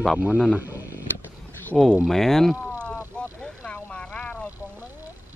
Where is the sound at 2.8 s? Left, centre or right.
Left.